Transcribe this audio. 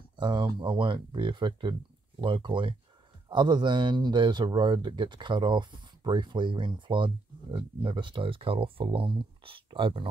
I won't be affected locally. Other than there's a road that gets cut off briefly in flood. It never stays cut off for long. It's overnight.